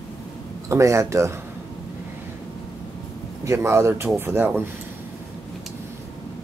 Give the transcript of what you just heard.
I may have to get my other tool for that one.